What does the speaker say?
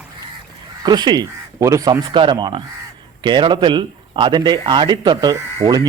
കൃഷി ഒരു സംസ്കാരമാണ്. കേരളത്തിൽ അതിന്റെ അടിത്തട്ട് പൊളിഞ്ഞു.